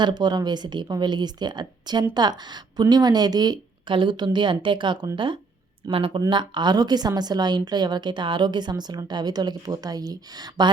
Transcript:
కర్పూరం వేసి దీపం వెలిగిస్తే అత్యంత పుణ్యం అనేది కలుగుతుంది. అంతేకాకుండా మనకున్న ఆరోగ్య సమస్యలు, ఆ ఇంట్లో ఎవరికైతే ఆరోగ్య సమస్యలు ఉంటాయో అవి తొలగిపోతాయి.